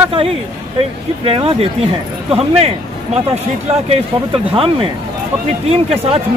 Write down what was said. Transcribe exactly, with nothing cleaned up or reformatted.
का ही की प्रेरणा देती हैं। तो हमने माता शीतला के इस पवित्र धाम में अपनी टीम के साथ।